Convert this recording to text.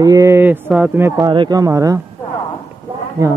ये साथ में पार्क है हमारा यहाँ।